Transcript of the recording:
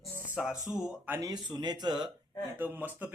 सासू आणि सुनेचं इथं मस्त.